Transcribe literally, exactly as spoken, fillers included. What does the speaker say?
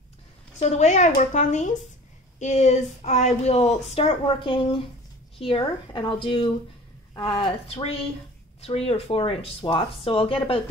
So the way I work on these is I will start working here and I'll do uh, three, three or four inch swaths. So I'll get about